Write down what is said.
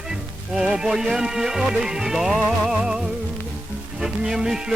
Obojętnie odejść w dal, nie myślę.